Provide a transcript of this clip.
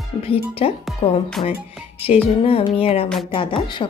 ভিড়টা কম হয়। সেই জন্য আমি আর আমার দাদা।